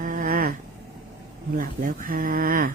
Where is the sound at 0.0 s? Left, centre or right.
Right.